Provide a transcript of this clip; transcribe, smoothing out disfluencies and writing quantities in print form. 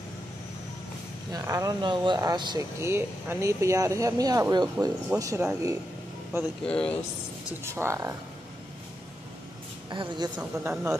Now, I don't know what I should get. I need for y'all to help me out real quick. What should I get for the girls to try? I have to get something I know.